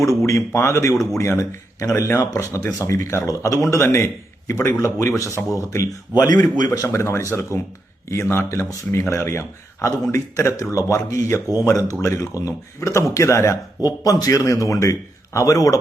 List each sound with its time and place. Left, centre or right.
0.2 s a man's voice: left
3.7 s a man's voice: left
6.1 s a man's voice: left
6.8 s a man's voice: left
8.1 s a man's voice: left
13.8 s a man's voice: left